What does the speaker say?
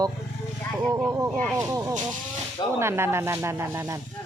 โอ้ โอ้ โอ้ นั่น นั่น นั่น